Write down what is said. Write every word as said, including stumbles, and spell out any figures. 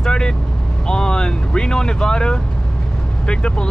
Started on Reno, Nevada, picked up a